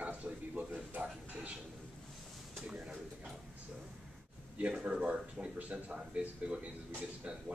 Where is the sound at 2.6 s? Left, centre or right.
Centre.